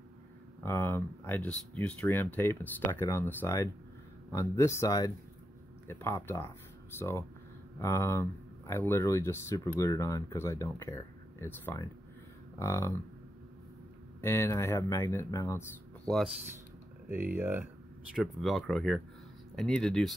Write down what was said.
I just used 3M tape and stuck it on the side. On this side, it popped off. So I literally just super glued it on because I don't care. It's fine. And I have magnet mounts plus a strip of Velcro here. I need to do